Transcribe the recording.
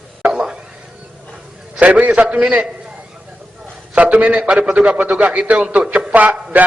Allah. Saya beri 1 minit. 1 minit pada petugas-petugas kita untuk cepat dan